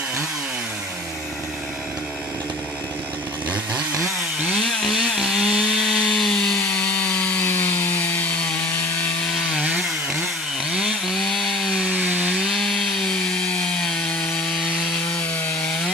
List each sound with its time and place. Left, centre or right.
4.6 s chainsaw: centre
5.9 s wood: centre; by 8.3 s left
10.7 s chainsaw: centre
11.9 s chainsaw: right
12.4 s wood: centre